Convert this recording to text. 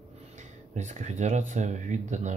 Российская Федерация, вид на